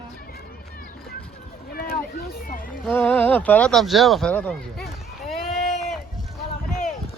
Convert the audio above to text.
Ha, Ferhat amcaya bak, Ferhat amca.